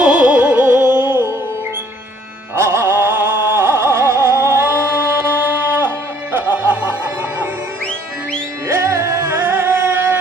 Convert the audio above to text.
ಆ. ಏ.